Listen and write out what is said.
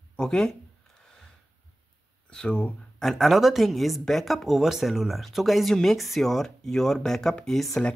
Okay, so and another thing is backup over cellular. So guys, you make sure your backup is selected.